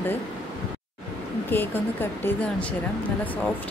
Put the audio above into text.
Cake ഒന്ന് cut ചെയ്ത് കാണിച്ചു തരാം. നല്ല സോഫ്റ്റ്.